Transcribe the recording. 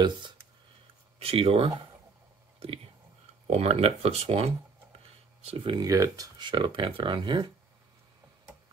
With Cheetor, the Walmart Netflix one. See if we can get Shadow Panther on here.